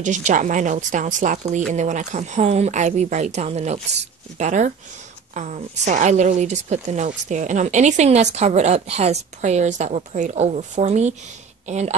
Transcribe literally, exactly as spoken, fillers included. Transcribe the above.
Just jot my notes down sloppily, and then when I come home, I rewrite down the notes better. Um, so I literally just put the notes there. And um, anything that's covered up has prayers that were prayed over for me. And